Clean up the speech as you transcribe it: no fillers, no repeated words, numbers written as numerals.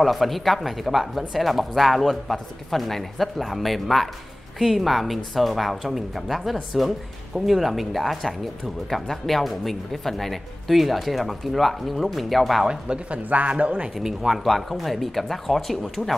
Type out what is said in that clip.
Là phần hít cup này thì các bạn vẫn sẽ là bọc da luôn, và thật sự cái phần này này rất là mềm mại. Khi mà mình sờ vào cho mình cảm giác rất là sướng, cũng như là mình đã trải nghiệm thử cái cảm giác đeo của mình với cái phần này này. Tuy là ở trên là bằng kim loại nhưng lúc mình đeo vào ấy, với cái phần da đỡ này thì mình hoàn toàn không hề bị cảm giác khó chịu một chút nào.